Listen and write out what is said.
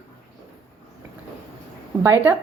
బయట.